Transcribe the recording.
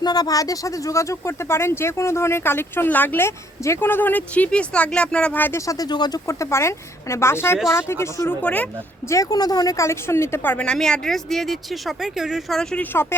আপনারা ভাইদের সাথে যোগাযোগ করতে পারেন। যে কোনো ধরনের কালেকশন লাগলে, যে কোনো ধরনের থ্রি পিস লাগলে আপনারা ভাইদের সাথে যোগাযোগ করতে পারেন। মানে বাসায় পরা থেকে শুরু করে যে কোনো ধরনের কালেকশন নিতে পারবেন। আমি অ্যাড্রেস দিয়ে দিচ্ছি শপের, কেউ যদি সরাসরি শপে।